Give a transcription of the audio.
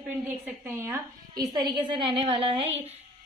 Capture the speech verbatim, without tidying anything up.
Print देख सकते हैं आप, इस तरीके से रहने वाला है।